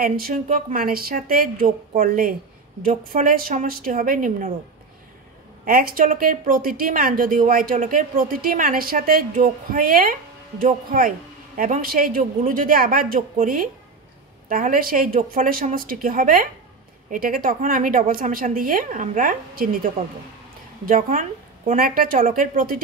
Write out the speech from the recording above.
N সংখ্যক মানের সাথে যোগ করলে যোগফলের সমষ্টি হবে নিম্নরূপ। এক্স চলকের প্রতিটি মান যদি ওয়াই চলকের প্রতিটি মানের সাথে যোগ হয় এবং সেই যোগগুলো যদি আবার যোগ করি, তাহলে সেই যোগফলের সমষ্টি কী হবে? এটাকে তখন আমি ডবল সামেশন দিয়ে আমরা চিহ্নিত করব। যখন কোনো একটা চলকের প্রতিটি